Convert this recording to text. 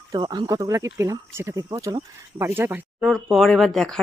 তো আম কতগুলো কি পেলাম সেটা দেখবো, চলো বাড়ি যাই। বাড়ি পর এবার দেখা।